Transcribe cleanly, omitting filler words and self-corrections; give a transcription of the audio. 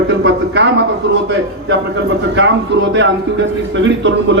प्रकल्पाचं काम आता सुरू होत आहे. त्या प्रकल्पाचं काम सुरू होत आहे. अंतिवड्यातली सगळी तरुण मुलं.